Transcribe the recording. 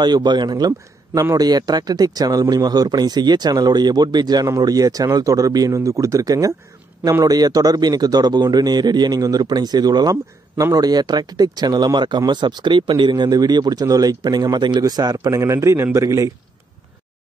உபகரணங்களும் நம்மளுடைய Tractor Tech channel மூலியமாக விற்பனை செய்ய சேனலுடைய போட் பேஜில் நம்மளுடைய சேனல் தொடர்பு எண் வந்து கொடுத்துருக்கேங்க. நம்மளுடைய தொடர்பு எண்ணுக்கு தொடர்பு கொண்டு நேரடியாக நீங்கள் வந்து விற்பனை செய்து கொள்ளலாம். நம்மளுடைய டிராக்டர்டெக் சேனலை மறக்காமல் சப்ஸ்கிரைப் பண்ணிடுங்க. இந்த வீடியோ பிடிச்சிருந்தோ லைக் பண்ணுங்கள், மற்றவங்களுக்கு ஷேர் பண்ணுங்கள். நன்றி நண்பர்களே.